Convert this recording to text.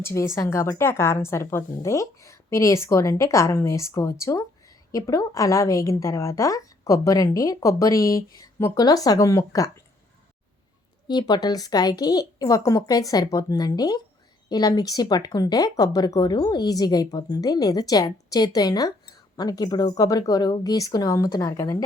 వేసాం కాబట్టి ఆ కారం సరిపోతుంది. మీరు వేసుకోవాలంటే కారం వేసుకోవచ్చు. ఇప్పుడు అలా వేగిన తర్వాత కొబ్బరి అండి, కొబ్బరి ముక్కలో సగం ముక్క ఈ పొటల్స్కాయకి ఒక్క ముక్క అయితే సరిపోతుందండి. ఇలా మిక్సీ పట్టుకుంటే కొబ్బరి కూర ఈజీగా అయిపోతుంది. లేదు చేత్తో అయినా మనకి ఇప్పుడు కొబ్బరి కూర గీసుకుని అమ్ముతున్నారు కదండి.